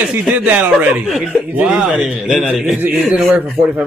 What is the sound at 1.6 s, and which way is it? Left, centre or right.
A man's voice, centre.